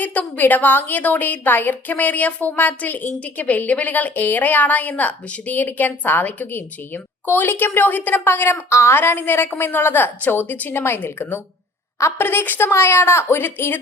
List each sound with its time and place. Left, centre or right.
0.0 s a woman's voice: left